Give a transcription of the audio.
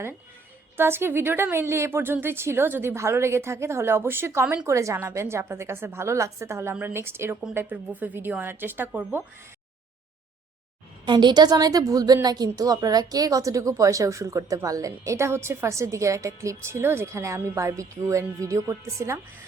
তো আজকে ভিডিওটা মেইনলি এ পর্যন্তই ছিল। যদি ভালো লেগে থাকে তাহলে অবশ্যই কমেন্ট করে জানাবেন যে আপনাদের কাছে ভালো লাগছে, তাহলে আমরা নেক্সট এরকম টাইপের বুফে ভিডিও আনার চেষ্টা করব। অ্যান্ড এটা জানাইতে ভুলবেন না কিন্তু আপনারা কে কতটুকু পয়সা উসুল করতে পারলেন। এটা হচ্ছে ফার্স্টের দিকের একটা ক্লিপ ছিল যেখানে আমি barbecue and video করতেছিলাম।